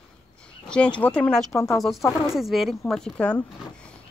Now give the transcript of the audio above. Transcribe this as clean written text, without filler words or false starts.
Gente, vou terminar de plantar os outros só pra vocês verem como vai ficando.